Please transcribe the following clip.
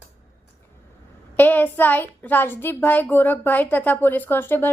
ASI રાજદીપભાઈ ગોરખભાઈ તથા police constable.